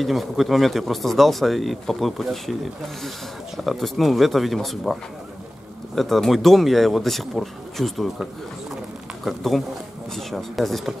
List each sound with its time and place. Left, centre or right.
0.0 s speech: centre
3.6 s speech: centre
5.9 s speech: centre